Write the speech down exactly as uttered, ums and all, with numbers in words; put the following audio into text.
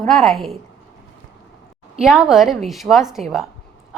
होणार आहेत यावर विश्वास ठेवा.